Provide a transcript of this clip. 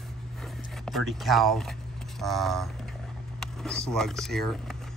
30 cal slugs here.